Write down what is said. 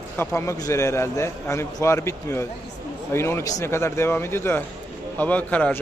Kapanmak üzere herhalde. Yani fuar bitmiyor. Ayın 12'sine kadar devam ediyor da hava kararacak.